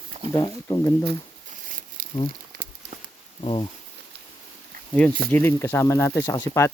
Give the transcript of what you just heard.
Ito ang ganda oh. Oh. Oh. Ayun si Jeline kasama natin sa si Pat.